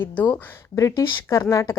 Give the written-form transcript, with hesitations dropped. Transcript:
ಇದ್ದು ಬ್ರಿಟಿಷ್ ಕರ್ನಾಟಕ.